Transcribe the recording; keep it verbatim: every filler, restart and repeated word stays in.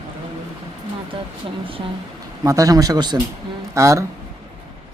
মাথার সমস্যা। মাথায় সমস্যা করছেন? হ্যাঁ। আর?